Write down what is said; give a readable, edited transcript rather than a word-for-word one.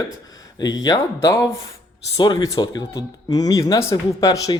Я дав 40%. Тобто мій внесок був перший.